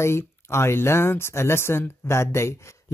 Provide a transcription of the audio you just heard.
I learned a lesson that day.